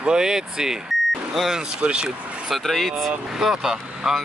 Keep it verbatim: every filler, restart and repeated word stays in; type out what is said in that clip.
Băieții, în sfârșit, să trăiți. Gata, am